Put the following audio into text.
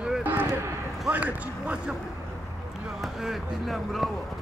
Evet. Haydi çift pas yapın. Evet, dinlen, bravo.